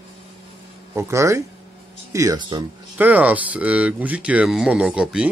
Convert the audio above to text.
OK. I jestem. Teraz guzikiem monocopy.